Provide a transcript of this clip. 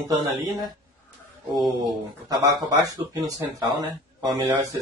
Montando ali, né? O tabaco abaixo do pino central, né? Com a melhor.